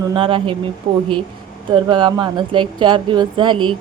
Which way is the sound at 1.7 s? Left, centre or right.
Centre.